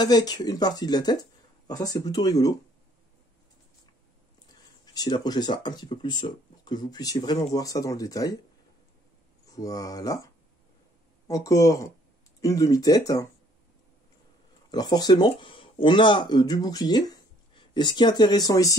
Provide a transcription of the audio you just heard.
Avec une partie de la tête. Alors ça, c'est plutôt rigolo. Je vais essayer d'approcher ça un petit peu plus pour que vous puissiez vraiment voir ça dans le détail. Voilà. Encore une demi-tête. Alors forcément, on a du bouclier. Et ce qui est intéressant ici,